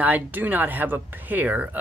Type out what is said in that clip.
I do not have a pair